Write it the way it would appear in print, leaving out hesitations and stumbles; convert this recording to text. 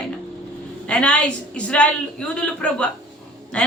నైనా ఇజ్రాయెల్ యూదులు ప్రభు.